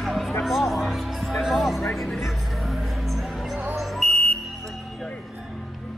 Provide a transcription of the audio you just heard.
Step off. Step off. Right in the hips.